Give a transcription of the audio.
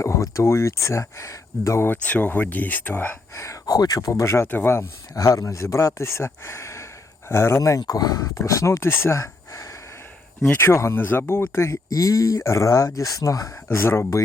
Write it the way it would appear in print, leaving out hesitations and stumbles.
Готуються до цього дійства. Хочу побажати вам гарно зібратися, раненько проснутися, нічого не забути і радісно зробити.